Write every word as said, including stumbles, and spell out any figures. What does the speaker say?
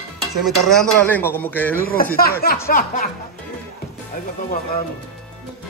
Se me está redando la lengua, como que es el roncito ese. Ahí lo está guardando.